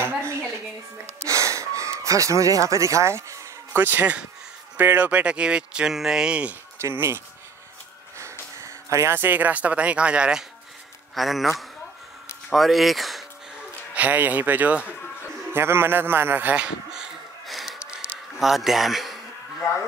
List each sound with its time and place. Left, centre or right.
1.2 s a sound: right
3.7 s speech: right
5.2 s speech: centre
6.8 s speech: right
8.2 s music: right
8.9 s speech: right; by 10.4 s centre
11.1 s speech: centre
13.9 s speech: right
15.5 s a sound: right; by 18.0 s centre
18.4 s speech: centre